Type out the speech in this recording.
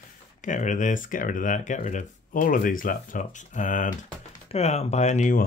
Get rid of this, get rid of that, get rid of all of these laptops and go out and buy a new one.